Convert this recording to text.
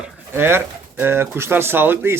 Eğer kuşlar sağlıklıysa.